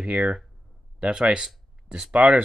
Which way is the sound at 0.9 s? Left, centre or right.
Centre.